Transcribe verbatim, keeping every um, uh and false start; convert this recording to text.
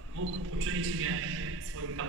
Mógł uczynić mnie swoim.